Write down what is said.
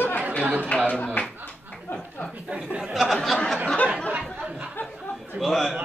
They looked at him like. Well,